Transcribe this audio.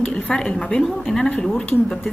الفرق اللي ما بينهم ان أنا في ال working ببتدي.